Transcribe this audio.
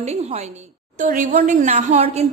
হয়নি। তো রিবন্ডিং না হওয়ার কিন্তু